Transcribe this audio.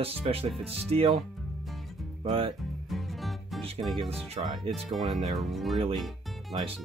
Especially if it's steel, but I'm just gonna give this a try. It's going in there really nice and